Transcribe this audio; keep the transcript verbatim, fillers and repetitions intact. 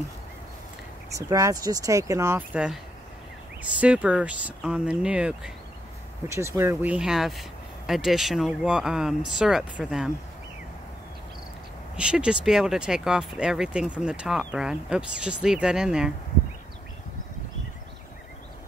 So Brad's just taking off the supers on the nuke, which is where we have additional um, syrup for them. You should just be able to take off everything from the top, Brad. Oops, just leave that in there.